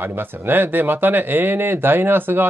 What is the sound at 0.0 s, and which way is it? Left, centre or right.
Speech, right.